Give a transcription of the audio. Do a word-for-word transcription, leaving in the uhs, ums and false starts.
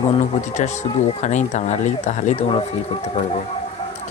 অনুভূতিটা শুধু ওখানেই দাঁড়ালেই তাহলেই তোমরা ফিল করতে পারবে।